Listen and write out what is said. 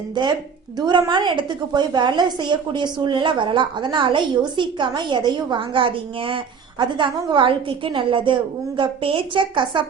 தூரமான இடத்துக்கு போய் வேலை செய்யக்கூடிய சூழ்நிலை வரலாம். அதனால யோசிக்காம எதையும் வாங்காதீங்க. அதுதாங்க உங்க வாழ்க்கைக்கு நல்லது. உங்க பேச்ச கச.